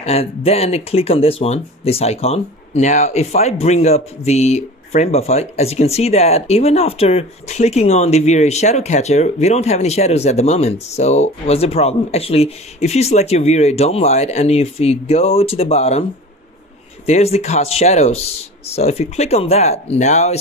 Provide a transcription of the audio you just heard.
And then click on this one, this icon. Now, if I bring up the frame buffer, as you can see that even after clicking on the VRay Shadowcatcher, we don't have any shadows at the moment. So what's the problem? Actually, if you select your VRay dome light and if you go to the bottom, there's the cast shadows. So if you click on that, now